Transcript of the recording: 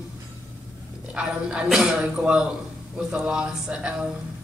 I didn't want to like go out with a loss, a L.